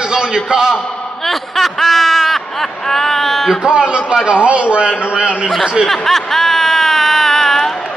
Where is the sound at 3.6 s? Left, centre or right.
Right.